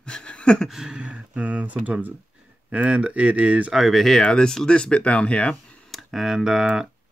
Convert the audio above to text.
Sometimes, and it is over here, this bit down here, and.